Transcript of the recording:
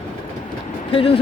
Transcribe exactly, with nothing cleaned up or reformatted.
표준.